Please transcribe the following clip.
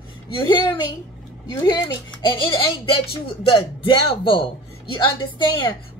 You hear me? You hear me? And it ain't that you the devil. You understand?